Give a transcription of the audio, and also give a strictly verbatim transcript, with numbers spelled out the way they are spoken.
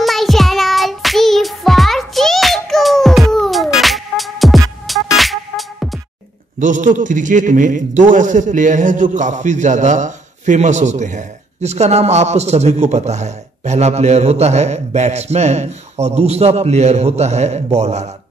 My channel C for Chiku. दोस्तों, cricket में दो ऐसे प्लेयर हैं जो काफी ज्यादा फेमस होते हैं, जिसका नाम आप सभी को पता है। पहला प्लेयर होता है बैट्समैन और दूसरा प्लेयर होता है बॉलर।